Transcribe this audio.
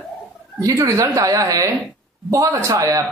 ये जो रिजल्ट आया है बहुत अच्छा आया है।